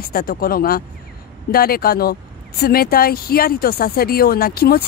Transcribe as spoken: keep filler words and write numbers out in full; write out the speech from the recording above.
したところが、誰かの冷たいひやりとさせるような気持ち。